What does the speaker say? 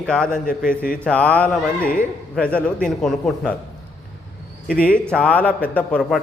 కాదని చెప్పేసి చాలామంది ప్రజలు దీన్ని కొనుక్కుంటున్నారు. ఇది చాలా పెద్ద పొరపాటు.